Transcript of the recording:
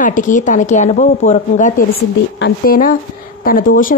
నాటికి తనకి అనుభవపూర్వకంగా తెలిసింది. అంతేనా, తన దూషణ.